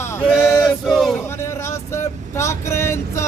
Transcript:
सन्माननीय राजसाहेब ठाकरेंचा.